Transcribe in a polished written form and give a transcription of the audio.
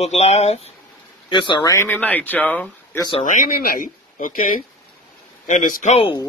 Live. It's a rainy night, y'all. It's a rainy night, okay? And it's cold.